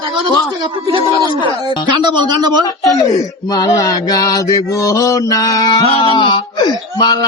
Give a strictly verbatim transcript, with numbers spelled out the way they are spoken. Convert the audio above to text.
গানটা বল, গানটা বল। মালা গা দেব না, মালা।